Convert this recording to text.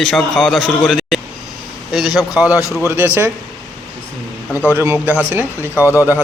সব খাওয়া দাওয়া শুরু করে দিয়ে, এই যে সব খাওয়া দাওয়া শুরু করে দিয়েছে। আমি কাউরের মুখ দেখাচ্ছি না, খালি খাওয়া দাওয়া দেখা।